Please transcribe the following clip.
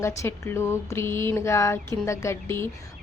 చెట్లు గ్రీన్గా, కింద గడ్డి.